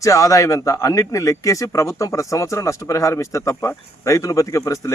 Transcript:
ఆదాయం ఎంత, అన్నింటినీ లెక్కేసి ప్రభుత్వం ప్రతి సంవత్సరం నష్టపరిహారం ఇస్తే తప్ప రైతులు బతికే పరిస్థితి.